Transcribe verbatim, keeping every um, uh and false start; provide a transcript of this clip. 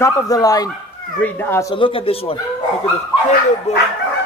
Top of the line breed na aso. Look at this one. Look at this. Hello, buddy.